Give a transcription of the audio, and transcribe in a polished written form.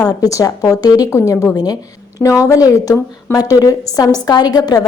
സമർപ്പിച്ച പോത്തേരി കുഞ്ഞമ്പുവിന് നോവലെഴുത്തും മറ്റൊരു സാംസ്കാരിക.